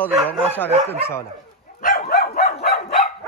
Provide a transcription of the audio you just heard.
照着阳光下面更漂亮。